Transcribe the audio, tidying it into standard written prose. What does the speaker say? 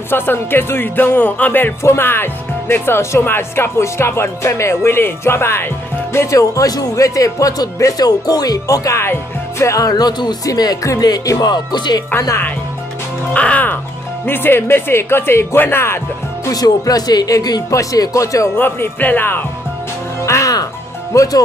75 douilles dans un bel fromage. Nèg sans chômage, capoche, capone, fermé, wele, jobay. Météo, un jour, rete, prend tout baissé, courir, au caille. Fait un long tour, ciment, criblé, immort, couché en aïe. Ah, monsieur, monsieur, quand c'est grenade. Couché au plancher, aiguille penchée, compteur rempli, plein larmes. Ah, moto.